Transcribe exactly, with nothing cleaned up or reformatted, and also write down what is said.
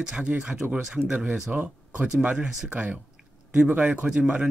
자기 가족을 상대로 해서 거짓말을 했을까요? 리브가의 거짓말은